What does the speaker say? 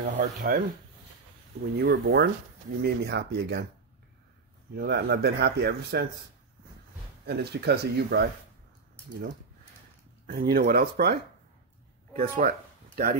A hard time. When you were born, you made me happy again. You know that? And I've been happy ever since. And it's because of you, Bri. You know? And you know what else, Bri? Guess what? Daddy